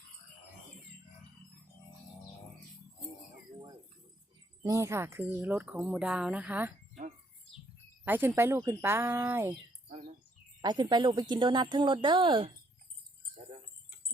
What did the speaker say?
นี่ค่ะ คือรถของหมูดาวนะคะ ไปขึ้นไปลูกขึ้นไป ไปขึ้นไปลูกไปกินโดนัททั้งรถเด้อ